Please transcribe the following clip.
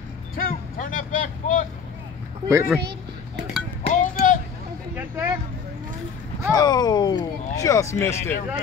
Two, turn that back foot. Wait for. Hold it. Get there. Oh, just missed it.